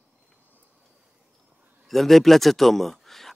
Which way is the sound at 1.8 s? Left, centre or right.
Centre.